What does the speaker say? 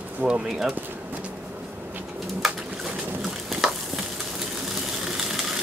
Warming up.